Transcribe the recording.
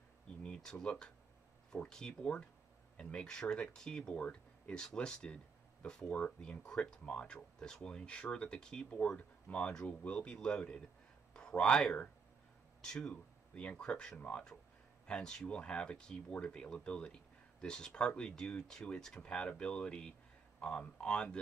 You need to look for keyboard and make sure that keyboard is listed before the encrypt module. This will ensure that the keyboard module will be loaded prior to the encryption module. Hence, you will have a keyboard availability. This is partly due to its compatibility on